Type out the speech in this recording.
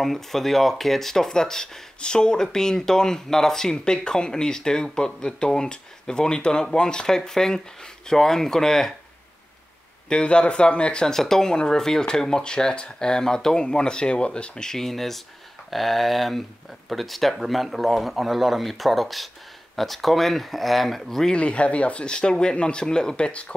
for the arcade, stuff that's sort of been done, that I've seen big companies do, but they don't, they've only done it once type thing. So I'm gonna do that, if that makes sense. I don't want to reveal too much yet. I don't want to say what this machine is, but it's detrimental on a lot of my products that's coming. Really heavy. I'm still waiting on some little bits.